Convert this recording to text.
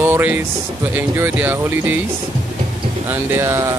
Tourists to enjoy their holidays and their.